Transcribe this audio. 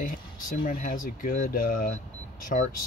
Simrad has a good chart